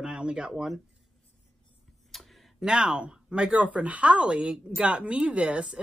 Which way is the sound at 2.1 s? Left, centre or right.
Centre.